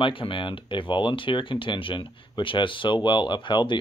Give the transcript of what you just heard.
My command a volunteer contingent which has so well upheld the